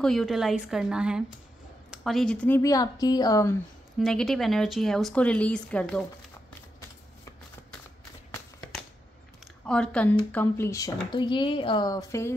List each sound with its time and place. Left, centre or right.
0.0 s speech: centre
4.0 s speech: centre
9.7 s speech: centre